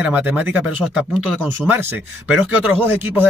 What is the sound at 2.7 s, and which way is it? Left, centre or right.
Speech, right.